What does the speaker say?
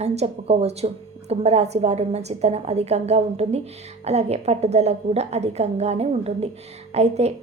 అని చెప్పుకోవచ్చు. కుంభరాశి వారు మంచితనం అధికంగా ఉంటుంది. అలాగే పట్టుదల కూడా అధికంగానే ఉంటుంది. అయితే.